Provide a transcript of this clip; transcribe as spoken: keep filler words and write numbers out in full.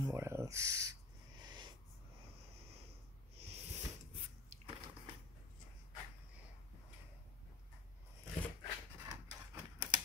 What else?